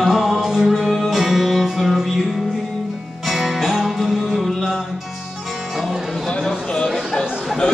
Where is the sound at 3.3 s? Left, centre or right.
Centre.